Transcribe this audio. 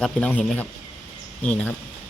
ครับพี่น้องเห็นไหมครับ นี่นะครับ